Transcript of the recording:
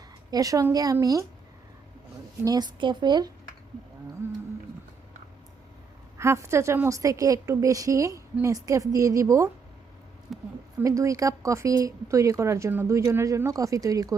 এর সঙ্গে আমি নেসক্যাফের হাফ চা চামচ থেকে একটু বেশি নেসক্যাফ দিয়ে দিব। আমি 2 কাপ কফি তৈরি করার জন্য, দুইজনের জন্য কফি তৈরি করব।